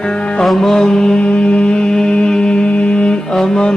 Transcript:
Aman aman.